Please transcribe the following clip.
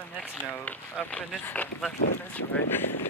And it's no, up and it's left and it's right.